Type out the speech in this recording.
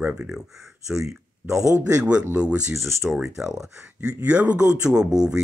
Revenue. So the whole thing with Lou is he's a storyteller. You ever go to a movie?